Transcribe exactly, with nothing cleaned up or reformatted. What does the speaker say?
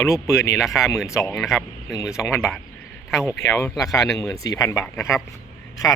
รูปปืนนี่ราคา หมื่นสองพันนะครับ หมื่นสองพัน บาท ถ้า หก แถวราคา หมื่นสี่พัน บาทนะครับ ค่า